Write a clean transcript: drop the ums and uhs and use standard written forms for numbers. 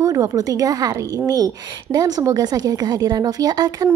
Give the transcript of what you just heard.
2023 hari ini. Dan semoga saja kehadiran Novia akan